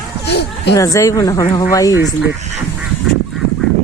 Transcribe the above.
ওরা যাইব না, ওরা হবাই হয়েছিল।